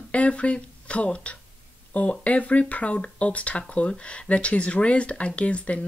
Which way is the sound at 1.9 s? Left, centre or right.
Left.